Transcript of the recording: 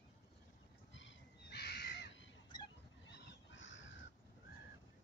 (no speech)